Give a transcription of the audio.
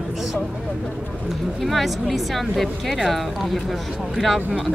Հիմա այս հուլիսյան դեպքերը, երբ որ